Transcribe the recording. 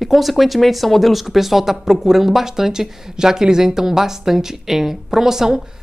E consequentemente são modelos que o pessoal está procurando bastante, já que eles entram bastante em promoção.